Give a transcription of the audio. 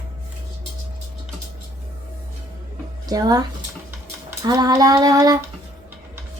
Działa? Hala, hala, hala, hala.